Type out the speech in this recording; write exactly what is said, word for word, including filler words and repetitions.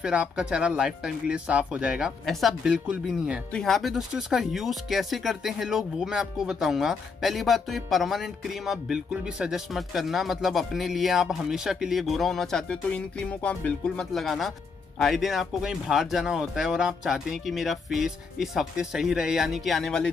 फिर आपका चेहरा लाइफ टाइम के लिए साफ हो जाएगा, ऐसा बिल्कुल भी नहीं है। तो यहाँ पे दोस्तों इसका यूज कैसे करते हैं लोग वो मैं आपको बताऊंगा। पहली बात तो ये परमानेंट क्रीम आप बिल्कुल भी सजेस्ट मत करना, मतलब अपने लिए आप हमेशा के लिए गोरा होना चाहते हो तो इन क्रीमों को आप बिल्कुल मत लगाना। आए दिन आपको कहीं बाहर जाना होता है और आप चाहते हैं कि मेरा फेस इस हफ्ते सही रहे, यानी कि आने वाले